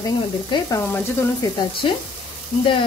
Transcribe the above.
வதங்கி வந்திருக்கு. இப்போ நம்ம மஞ்சத்தூளும் சேர்த்தாச்சு. இந்த